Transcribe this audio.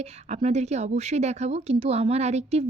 আপনাদেরকে অবশ্যই দেখাবো, কিন্তু আমার আরেকটি।